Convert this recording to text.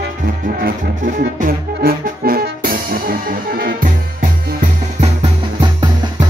(no speech)